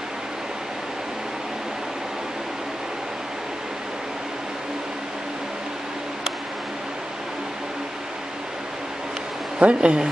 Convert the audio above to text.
What?